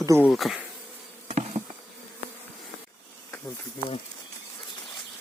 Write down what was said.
До вулика.